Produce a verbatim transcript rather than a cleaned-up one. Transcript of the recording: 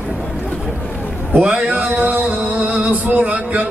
وينصرك.